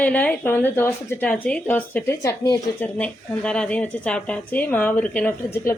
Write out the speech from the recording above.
இப்போ வந்து தோசை சுட்டாச்சு. தோசை சுட்டு சட்னி வச்சு வச்சுருந்தேன். அந்த அதையும் வச்சு சாப்பிட்டாச்சு. மாவு இருக்கு, இன்னும் ஃப்ரிட்ஜுக்குள்ளே.